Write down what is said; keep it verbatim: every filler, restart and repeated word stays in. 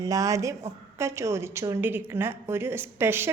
എല്ലാവരും ഒക്കെ ചോദിച്ചുകൊണ്ടിരിക്കുന്ന ഒരു സ്പെഷ്യൽ.